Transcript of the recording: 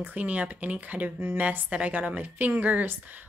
Cleaning up any kind of mess that I got on my fingers.